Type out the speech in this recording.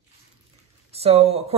So